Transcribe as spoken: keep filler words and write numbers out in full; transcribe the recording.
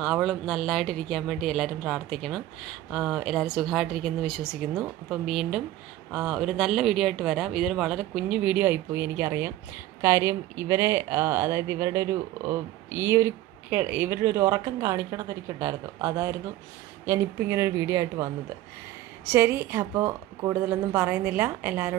അവളും നല്ലതായിട്ടിരിക്കാൻ വേണ്ടി എല്ലാവരും പ്രാർത്ഥിക്കണം. എല്ലാവരും സുഖമായിട്ടിരിക്കുന്നു വിശ്വസിക്കുന്നു. അപ്പം വീണ്ടും ഒരു നല്ല വീഡിയോ ആയിട്ട് വരാം. ഇതൊരു വളരെ കുഞ്ഞു വീഡിയോ ആയിപ്പോയി, എനിക്കറിയാം. കാര്യം ഇവരെ, അതായത് ഇവരുടെ ഒരു ഈ ഒരു ഇവരുടെ ഒരു ഉറക്കം കാണിക്കണമെന്ന് എനിക്കുണ്ടായിരുന്നു. അതായിരുന്നു ഞാനിപ്പോൾ ഇങ്ങനെ ഒരു വീഡിയോ ആയിട്ട് വന്നത്. ശരി, അപ്പോൾ കൂടുതലൊന്നും പറയുന്നില്ല. എല്ലാവരും.